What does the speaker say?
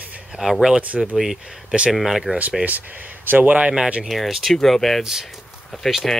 Relatively the same amount of grow space. So what I imagine here is two grow beds, a fish tank.